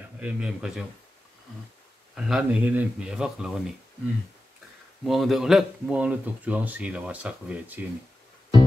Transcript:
Em em kha chu a hla nei hian a inhmeh vak lo a ni. Muang deuh hlek, muang lutuk chuang si lo a sak ve chi a ni.